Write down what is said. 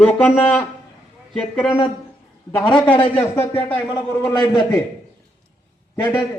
लोकांना, शेतकऱ्यांना धारा काढायच्या असतात, त्या टायमाला बरोबर लाईट जाते. त्या.